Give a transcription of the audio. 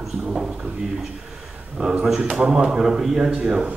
Сказал Скабеевич. Значит, формат мероприятия.